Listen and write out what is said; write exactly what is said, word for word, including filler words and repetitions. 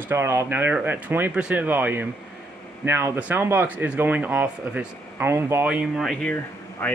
Start off, now they're at twenty percent volume. Now the soundbox is going off of its own volume right here. I